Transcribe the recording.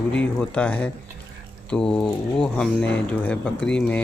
ज़रूरी होता है। तो वो हमने जो है बकरी में।